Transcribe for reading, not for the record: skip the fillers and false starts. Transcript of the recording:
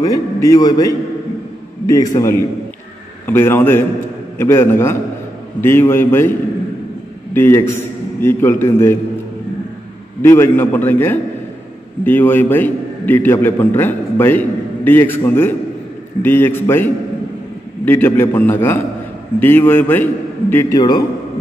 Dy by dx value. அப்போ இதை நான் வந்து எப்படி இருந்தாக்கா dy by dx equal to இந்த டிஒய்க்கு என்ன பண்ணுறீங்க, dy by DD apply பண்ணுறேன். பை டிஎக்ஸ்க்கு வந்து dx by DD apply பண்ணாக்கா டிஒய் பை டிடியோட.